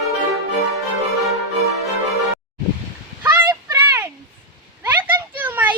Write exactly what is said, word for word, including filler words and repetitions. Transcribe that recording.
Hi friends, welcome to my.